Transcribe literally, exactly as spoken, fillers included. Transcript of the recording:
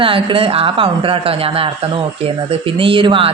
ആക്കണ് ആ പൗണ്ടറാട്ടോ ഞാൻ നേരത്തെ നോക്കിയിരുന്നത്. പിന്നെ ഈ ഒരു.